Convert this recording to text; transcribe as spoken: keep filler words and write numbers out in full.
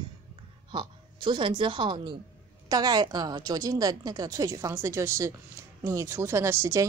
好，储存之后，你大概呃酒精的那个萃取方式就是，你储存的时间。